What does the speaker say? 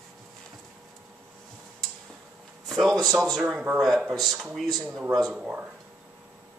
Fill the self-zeroing burette by squeezing the reservoir.